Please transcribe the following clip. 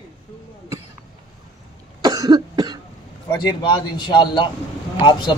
फजर बाद इंशाअल्लाह आप सब।